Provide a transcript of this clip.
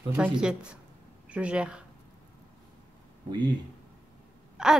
T'inquiète, je gère. Oui.